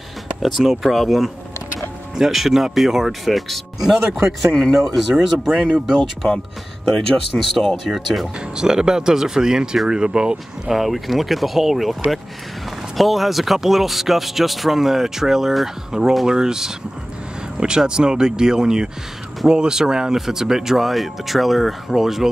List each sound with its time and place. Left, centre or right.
0.4 s speech: centre
5.1 s speech: centre
5.4 s speech: centre
7.3 s speech: centre
8.5 s speech: centre
10.7 s speech: centre